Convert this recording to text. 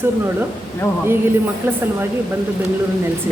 ಮೈಸೂರಿನೋಳು. ಈಗ ಇಲ್ಲಿ ಮಕ್ಕಳ ಸಲುವಾಗಿ ಬಂದು ಬೆಂಗಳೂರು ನೆಲೆಸಿ.